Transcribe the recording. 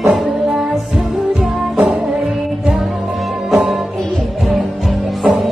Sudah cerita kita.